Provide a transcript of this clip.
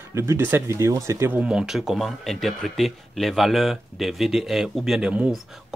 Le but de cette vidéo, c'était vous montrer comment interpréter les valeurs des VDR ou bien des moves.